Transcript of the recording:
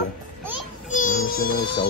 然后现在小。